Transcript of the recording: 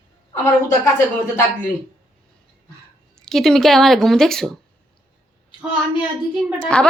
আমার হুদা কাছে ঘুমাতে ডাকলি। কি তুমি কি আমার ঘুম দেখছো? হ্যাঁ, আমি আর দুই তিনবার। আবার।